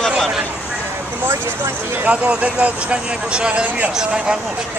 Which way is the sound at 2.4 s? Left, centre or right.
Right.